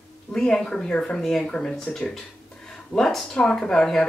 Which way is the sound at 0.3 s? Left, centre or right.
Centre.